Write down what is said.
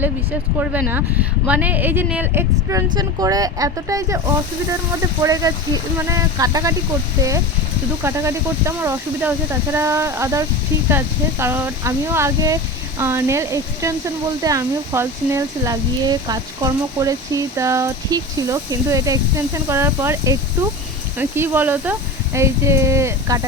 বিশ্বাস করবে না, মানে এই যে নেল এক্সটেনশন করে এতটাই যে অসুবিধার মধ্যে পড়ে গেছি, মানে কাটাকাটি করতে, শুধু কাটাকাটি করতে আমার অসুবিধা হচ্ছে, তাছাড়া আদার্স ঠিক আছে। কারণ আমিও আগে নেল এক্সটেনশন বলতে আমিও ফলস নেলস লাগিয়ে কাজকর্ম করেছি, তা ঠিক ছিল, কিন্তু এটা এক্সটেনশন করার পর একটু কী বলো তো, এই যে কাটা।